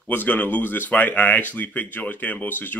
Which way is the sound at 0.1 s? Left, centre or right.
Left.